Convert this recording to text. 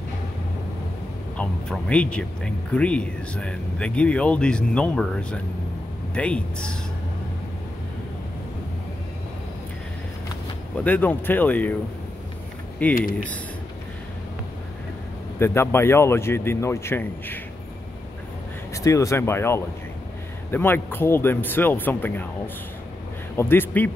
I'm from Egypt and Greece, and they give you all these numbers and dates. What they don't tell you is that that biology did not change. Still the same biology. They might call themselves something else. Of these people.